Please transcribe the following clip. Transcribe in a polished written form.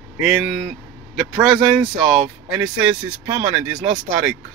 In the presence of, and it says it's permanent, it's not static.